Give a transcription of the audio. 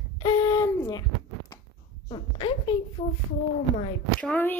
And yeah, I'm thankful for my charming.